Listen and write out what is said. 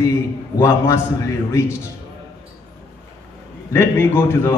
Were massively reached. Let me go to the